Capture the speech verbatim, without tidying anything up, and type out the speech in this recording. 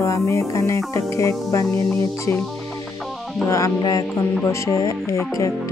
আমি এখানে একটা কেক বানিয়ে নিয়েছি। তো আমরা এখন বসে এই কেকটা।